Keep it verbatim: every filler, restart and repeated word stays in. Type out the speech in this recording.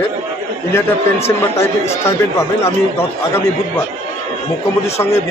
ইনি একটা পেনশন বা টাইপের স্টাইপেন্ড পাবেন। আমি আগামী বুধবার মুখ্যমন্ত্রীর সঙ্গে।